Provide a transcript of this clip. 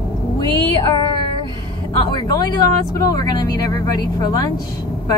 We're going to the hospital. We're gonna meet everybody for lunch, but